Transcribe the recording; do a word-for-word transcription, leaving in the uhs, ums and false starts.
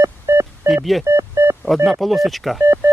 І б'є одна полосочка.